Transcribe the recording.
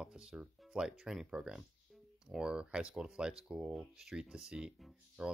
Officer Flight Training Program, or High School to Flight School, Street to Seat. They're all